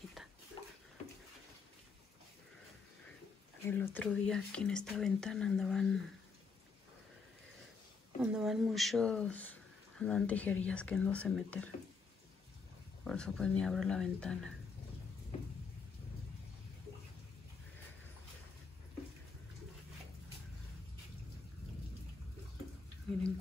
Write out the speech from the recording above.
El otro día aquí en esta ventana andaban muchos, andaban tijerillas queriéndose meter. Por eso pues ni abro la ventana. Miren.